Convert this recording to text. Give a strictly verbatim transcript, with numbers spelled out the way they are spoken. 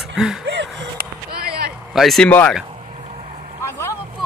Ai, ai. Vai-se embora. Agora eu vou.